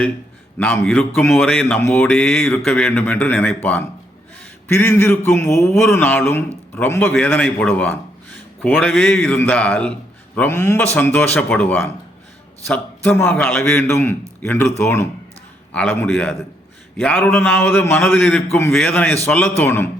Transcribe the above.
நாம் இருக்கும் வரை நம்மோடே இருக்க வேண்டும் என்று நினைப்பான். பிரிந்திருக்கும் ஒவ்வொரு நாளும் ரொம்ப வேதனைப்படுவான். கூடவே இருந்தால் ரொம்ப சந்தோஷப்படுவான். சத்தமாக அழ வேண்டும் என்று தோணும், அழ முடியாது. யாருடனாவது மனதில் இருக்கும் வேதனை சொல்ல தோணும்.